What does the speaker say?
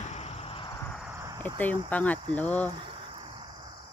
Ito yung pangatlo.